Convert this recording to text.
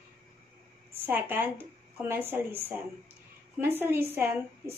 Second, commensalism. Commensalism is